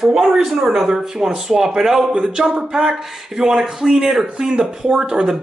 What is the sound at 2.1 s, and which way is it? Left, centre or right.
Speech, right.